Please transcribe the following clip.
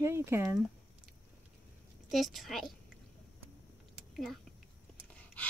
Yeah, you can. Just try. No.